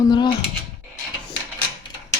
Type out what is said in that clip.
Sonra.